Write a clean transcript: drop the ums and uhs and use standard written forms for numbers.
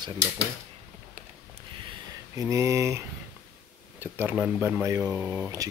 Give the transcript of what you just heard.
Sendoknya. Ini cetar nanban mayo.